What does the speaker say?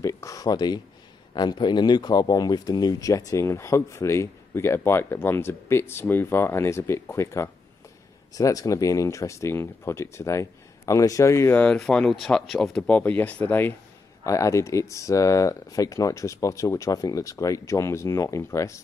Bit cruddy, and putting the new carb on with the new jetting, and hopefully we get a bike that runs a bit smoother and is a bit quicker. So that's going to be an interesting project today. I'm going to show you the final touch of the bobber yesterday. I added its fake nitrous bottle, which I think looks great. John was not impressed.